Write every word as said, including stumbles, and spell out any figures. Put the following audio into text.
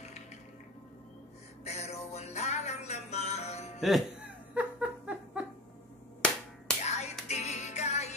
Pero wala lang laman. Eh. Kahit di.